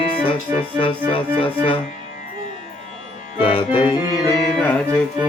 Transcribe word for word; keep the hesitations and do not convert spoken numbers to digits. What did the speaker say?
സ സ സ സ സ സ. കഥയിലെ രാജകുമാരി.